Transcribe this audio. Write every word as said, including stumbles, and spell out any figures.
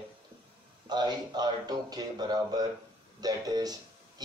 I R to के बराबर, that is.